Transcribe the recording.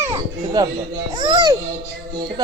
কিতা আব্বা? কিতা?